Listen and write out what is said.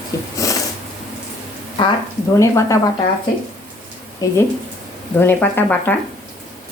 আর ধনে পাতা বাটা আছে, এই যে ধনে পাতা বাটা।